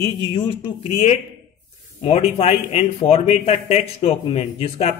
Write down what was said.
Is used to create, modify and format the text document, जिसका